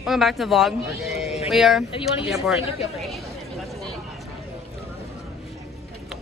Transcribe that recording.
Welcome back to the vlog. We are at the airport. Feel free.